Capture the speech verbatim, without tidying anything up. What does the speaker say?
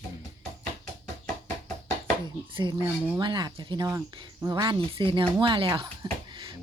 ซื้อซื้อเนื้อหมูมาลาบจ้ะพี่น้องเมื่อวานนี้ซื้อเนื้องัวแล้ว